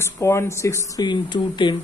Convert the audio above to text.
6.63 into 10.